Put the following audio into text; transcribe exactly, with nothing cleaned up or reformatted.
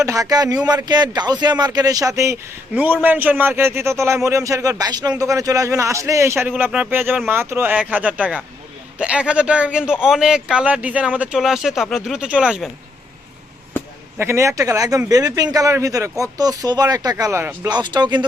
Dhaka new market Gausia মার্কেটের সাথেই নূর mansion মার্কেটের তৃতীয়তলায় মরিয়ম শাড়িঘর বাইশ নং দোকানে চলে আসবেন। আসলেই এই শাড়িগুলো আপনারা পেয়ে যাবেন মাত্র এক হাজার টাকা। তো এক হাজার টাকা কিন্তু অনেক কালার ডিজাইন আমাদের চলে আসছে, তো আপনারা দ্রুত চলে আসবেন। দেখেন এই একটা কালার একদম বেবি পিঙ্ক কালারের ভিতরে কত সোবার একটা কালার, ব্লাউজটাও কিন্তু।